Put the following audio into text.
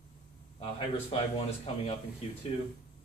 Hybris 5.1 is coming up in Q2.